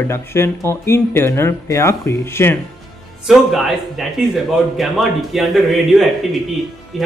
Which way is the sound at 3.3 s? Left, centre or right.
Centre.